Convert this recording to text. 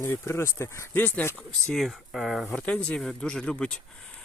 Нові прирости. Звісно, як всі гортензії, дуже любить.